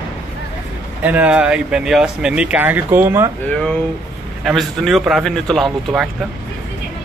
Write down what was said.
En ik ben juist met Nick aangekomen. Yo. En we zitten nu op Ravin Nuttelhandel te wachten.